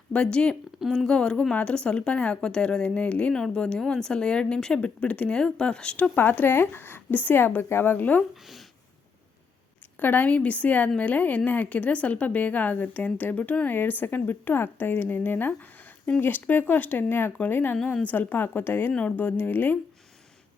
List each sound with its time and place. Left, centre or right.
0.1 s a woman's voice: left
3.3 s a woman's voice: centre
6.1 s speech: left
8.4 s speech: centre
10.0 s a woman's voice: left
10.2 s a woman's voice: left